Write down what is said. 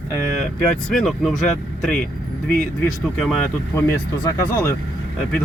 5 свинок, ну вже 3. Дві штуки у мене тут по місту заказали. Під.